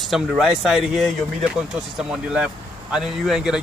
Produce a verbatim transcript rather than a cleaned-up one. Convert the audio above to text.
System on the right side here, your media control system on the left, and then you ain't get a